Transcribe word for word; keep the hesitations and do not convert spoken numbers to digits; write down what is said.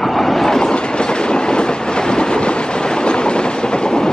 (no speech)